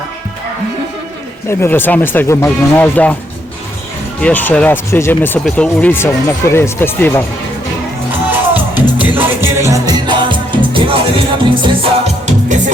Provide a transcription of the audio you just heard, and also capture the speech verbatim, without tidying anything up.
No i my wracamy z tego McDonalda. Jeszcze raz przejdziemy sobie tą ulicą, na której jest festiwal. ¿Qué es lo que quiere la nena? ¿Qué va a pedir la princesa? Que se